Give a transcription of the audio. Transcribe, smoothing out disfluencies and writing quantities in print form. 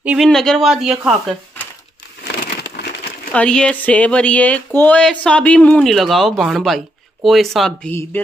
इब इनने गिरवा दिए खा के। और ये सेब और ये कोई सा भी मुंह नहीं लगाओ भाण भाई, कोई सा भी।